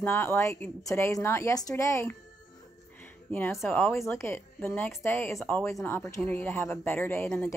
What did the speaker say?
Not like today's not yesterday. You know, so always look at the next day is always an opportunity to have a better day than the